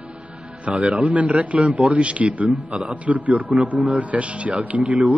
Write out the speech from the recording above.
Það er almenn regla um borð í skipum að allur björgunarbúnaður þess sé aðgengilegur.